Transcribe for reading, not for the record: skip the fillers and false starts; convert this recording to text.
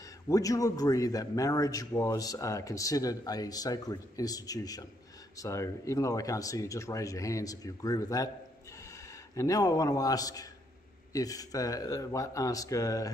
Would you agree that marriage was considered a sacred institution? So even though I can't see you, just raise your hands if you agree with that. And now I want to ask